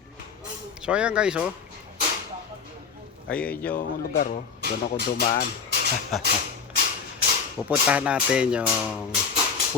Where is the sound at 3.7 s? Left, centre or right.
Left.